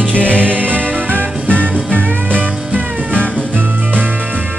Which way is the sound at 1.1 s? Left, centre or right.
Right.